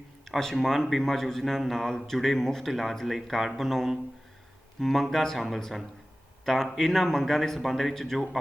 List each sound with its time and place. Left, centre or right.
0.3 s speech: centre